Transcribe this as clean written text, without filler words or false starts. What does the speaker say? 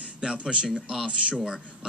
Now pushing offshore.